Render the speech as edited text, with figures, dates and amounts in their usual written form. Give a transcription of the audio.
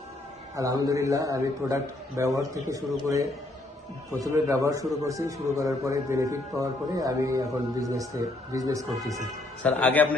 আলহামদুলিল্লাহ, আমি প্রোডাক্ট ব্যবহার থেকে শুরু করে প্রথমে ব্যবহার শুরু করছি, শুরু করার পরে বেনিফিট পাওয়ার পরে আমি এখন বিজনেস করতেছি। স্যার, আগে আপনি